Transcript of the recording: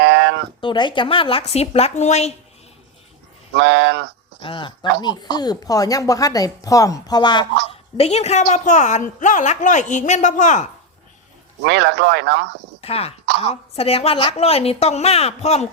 น ตัวใดจะมาหลักสิบหลักหน่วย แมน ตอนนี้คือพ่อยังบ่ทันได้พร้อม เพราะว่าได้ยินข่าวว่าพ่ออันล่อหลักร้อยอีกแม่นบ่พ่อ มีหลักร้อยน้ำ ค่ะ เอาแสดงว่าหลักร้อยนี่ต้องมาพร้อม